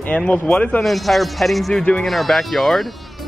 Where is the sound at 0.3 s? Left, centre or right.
Left.